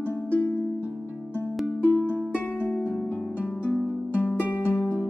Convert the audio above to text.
(no speech)